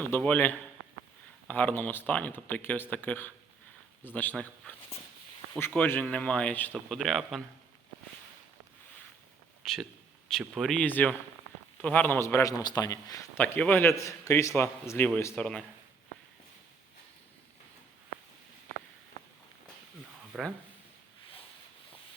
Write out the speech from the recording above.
В доволі гарному стані, тобто якихось таких значних ушкоджень немає, чи то подряпин, чи порізів. То в гарному збереженому стані. Так, і вигляд крісла з лівої сторони. Добре.